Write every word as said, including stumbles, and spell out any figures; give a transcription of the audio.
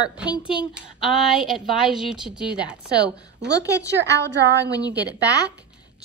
Painting, I advise you to do that. So look at your owl drawing when you get it back.